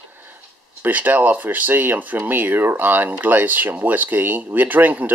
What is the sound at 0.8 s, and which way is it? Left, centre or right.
Speech, right.